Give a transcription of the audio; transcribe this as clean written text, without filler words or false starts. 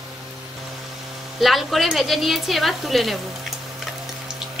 লাল করে ভেজে নিয়েছি, এবার তুলে নেব।